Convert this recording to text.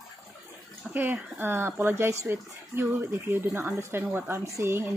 Okay, apologize with you if you do not understand what I'm saying in.